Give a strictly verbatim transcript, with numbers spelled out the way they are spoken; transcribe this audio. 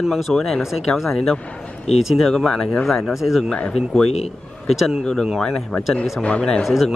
Băng xối này nó sẽ kéo dài đến đâu? Thì xin thưa các bạn là kéo dài nó sẽ dừng lại ở bên cuối cái chân cái đường ngói này và chân cái sóng ngói bên này nó sẽ dừng.